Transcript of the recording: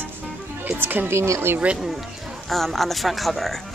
It's conveniently written on the front cover.